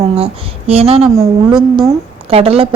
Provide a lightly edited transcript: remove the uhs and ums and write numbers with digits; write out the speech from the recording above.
ஏன்னா நம்ம உளுந்தும் கடலை.